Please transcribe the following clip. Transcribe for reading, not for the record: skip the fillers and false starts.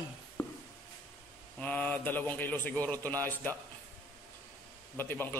Mga 2 kilo siguro ito na isda. Iba't ibang